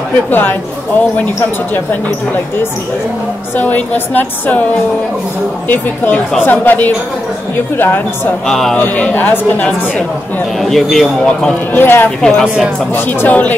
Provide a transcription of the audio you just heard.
Reply, "Oh, when you come to Japan, you do like this and this." So it was not so difficult. Difficult. Somebody you could answer. Ah, okay. Ask and answer. Yeah. You feel more comfortable Yeah, of if you have course. like someone to She told.